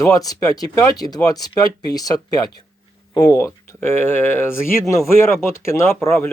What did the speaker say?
25,5 і 25,55. От. Згідно выработки.